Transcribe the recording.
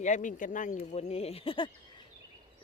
ยายมินก็นั่งอยู่บนนี้